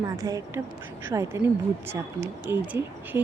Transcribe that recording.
মাথায় একটা শয়তানি ভূত চাপলো। এই যে সেই।